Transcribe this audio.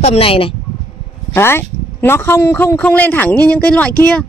Tầm này này. Đấy, nó không lên thẳng như những cái loại kia.